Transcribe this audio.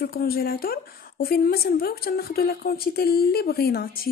ال congélateur، وفين ما تنبغيو تناخذوا la quantité اللي بغينا.